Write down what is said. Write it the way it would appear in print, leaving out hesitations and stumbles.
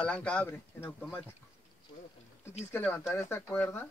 Palanca abre en automático. Tú tienes que levantar esta cuerda.